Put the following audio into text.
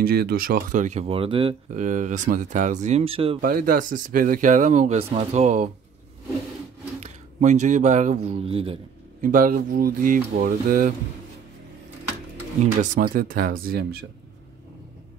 اینجا یه دو شاخ داره که وارد قسمت تغذیه می‌شه. برای دسترسی پیدا کردن به اون قسمت ها ما اینجا یه برق ورودی داریم. این برق ورودی وارد این قسمت تغذیه می‌شه.